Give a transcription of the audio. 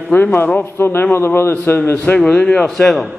Ако има робство, няма да бъде 70 години, а 7.